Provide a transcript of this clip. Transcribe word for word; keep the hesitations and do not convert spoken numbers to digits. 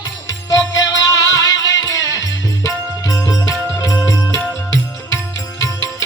તો કહેવાય નહીં ને.